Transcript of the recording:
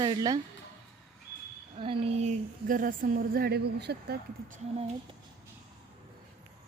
साईडला आणि घरासमोर झाडे बघू शकता किती छान आहेत.